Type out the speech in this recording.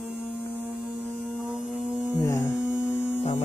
Yeah.